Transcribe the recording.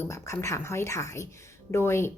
แบบคำถามห้อยท้าย โดย